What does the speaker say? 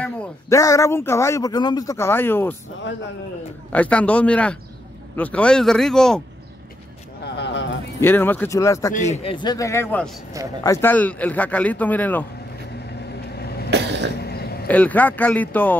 Deja grabo un caballo porque no han visto caballos. Ahí están dos, mira. Los caballos de Rigo. Miren nomás qué chulada está aquí. Sí, el 7 leguas. Ahí está el jacalito, mírenlo. El jacalito.